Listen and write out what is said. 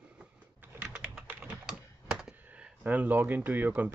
And log into your computer.